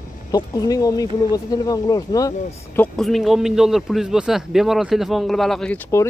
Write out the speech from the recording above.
9000, 10 000 puli bo'lsa telefon qilaversin. 9000, 10 000 dollar pulingiz bo'lsa, bemalol telefon qilib aloqaga chiqavering.